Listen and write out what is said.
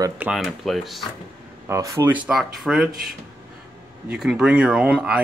Red Planet Place. Fully stocked fridge. You can bring your own.